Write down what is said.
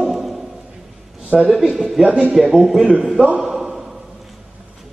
Så er det viktig at ikke jeg går opp i lufta.